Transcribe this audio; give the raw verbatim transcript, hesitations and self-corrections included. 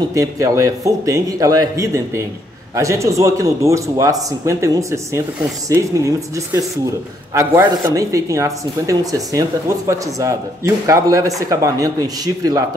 Tempo que ela é full tang, ela é hidden tang. A gente usou aqui no dorso o aço cinquenta e um sessenta com seis milímetros de espessura. A guarda também feita em aço cinquenta e um sessenta, fosfatizada. E o cabo leva esse acabamento em chifre latão.